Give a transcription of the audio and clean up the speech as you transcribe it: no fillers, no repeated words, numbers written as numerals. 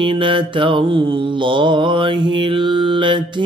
الله التي.